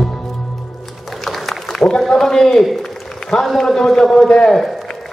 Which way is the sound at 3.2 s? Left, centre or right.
Centre.